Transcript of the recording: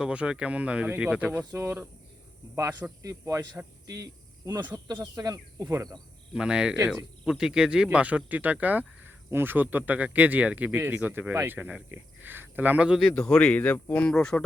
বছরে কেমন দামে বিক্রি আমি গত করতে? বছর 62, 65, 69 সেকেন্ড উপরে দাম। মানে কেজি। প্রতি কেজি 62 টাকা 69 টাকা কেজি আর কি বিক্রি পেয়েছি, করতে পেরেছেন আর কি। তাহলে আমরা যদি ধরি যে 1500।